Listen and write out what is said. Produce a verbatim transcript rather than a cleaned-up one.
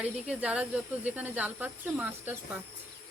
চারিদিকে যারা যত যেখানে জাল পাচ্ছে মাছ টাছ পাচ্ছে।